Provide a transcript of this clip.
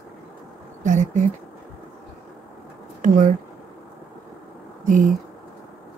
directed toward the